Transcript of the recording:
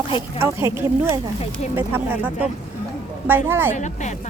เอาไข่เค็มด้วยค่ะ ไข่เค็ม ไปทำกับข้าวต้ม ใบเท่าไหร่ ใบละ8 บาท